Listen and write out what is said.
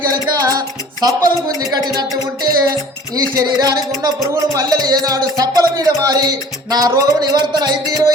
కనుక సప్పలు గుంజి కట్టినట్టు ఉంటే ఈ శరీరానికి ఉన్న పురుగులు మల్లెలు ఏనాడు సప్పల మీద మారి నా రోగం నివర్తన అయితే.